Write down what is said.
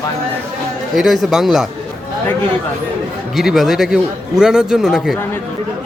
এটা হচ্ছে বাংলা গিরিবাজ। এটা কি উড়ানোর জন্য নাকি?